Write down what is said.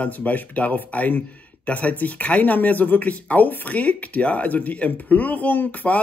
Zum Beispiel darauf ein, dass halt sich keiner mehr so wirklich aufregt, ja, also die Empörung quasi.